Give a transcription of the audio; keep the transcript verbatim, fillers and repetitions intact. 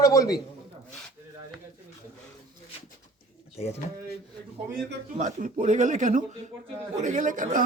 বলবি। ঠিক আছে না? মা, তুমি পড়ে গেলে কেন? পড়ে গেলে কেন?